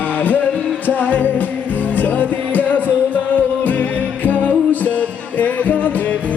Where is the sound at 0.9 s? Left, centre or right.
Left.